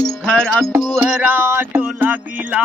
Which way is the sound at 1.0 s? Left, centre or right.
Right.